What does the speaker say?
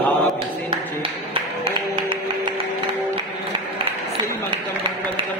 सिंचे. श्रीमंतं भगवंतं.